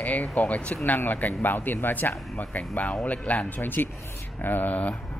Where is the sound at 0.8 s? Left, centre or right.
Left.